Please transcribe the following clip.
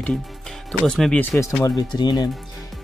तो उसमें भी इसका इस्तेमाल बेहतरीन है।